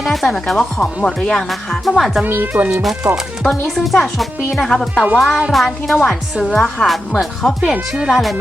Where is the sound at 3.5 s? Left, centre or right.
Centre.